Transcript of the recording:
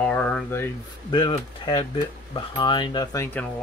They've been a tad bit behind, I think, in a